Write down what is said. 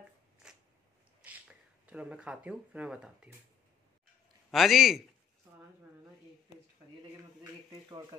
चलो मैं खाती हूँ, फिर मैं बताती हूँ। हाँ जी। मैंने ना एक टेस्ट करी है, लेकिन मैं तुझे एक टेस्ट और कर।